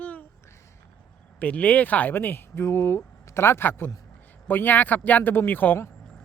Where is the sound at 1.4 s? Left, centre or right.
Centre.